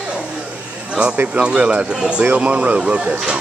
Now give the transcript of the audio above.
A lot of people don't realize it, but Bill Monroe wrote that song.